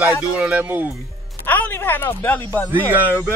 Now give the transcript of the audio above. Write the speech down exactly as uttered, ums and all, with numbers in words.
Like doing on that movie. I don't even have no belly button. You got no belly?